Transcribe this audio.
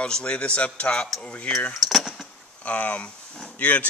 I'll just lay this up top over here. You're going to